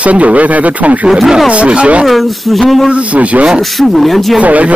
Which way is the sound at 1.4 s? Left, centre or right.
Right.